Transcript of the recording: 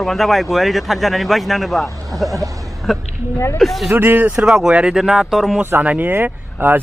जाबाय गयारिजों थालिर जानायनि बाजि नांनोबा। जुदि सोरबा गयारिजों ना तरमुस जानायनि।